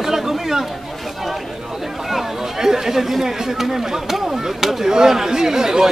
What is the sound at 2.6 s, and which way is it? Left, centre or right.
Speech, centre.